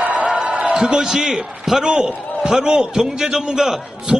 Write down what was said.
그것이 바로 경제 전문가.